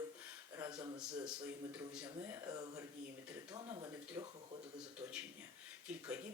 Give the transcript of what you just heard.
Разом з своїми друзями Гордієм і Тритоном вони втрьох виходили з оточення. Кілька діб.